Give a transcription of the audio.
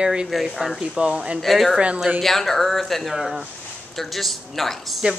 Very, very fun people and very friendly. They're down to earth and they're just nice. They're